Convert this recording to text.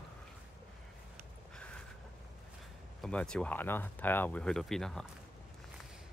咁啊，照行啦，睇下會去到邊啦嚇。